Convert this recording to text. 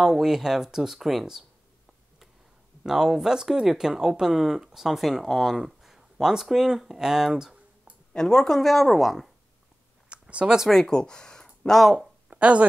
We have two screens. Now that's good, you can open something on one screen and work on the other one. So that's very cool. Now, as I